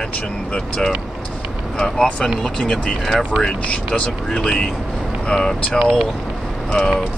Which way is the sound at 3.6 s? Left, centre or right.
Left.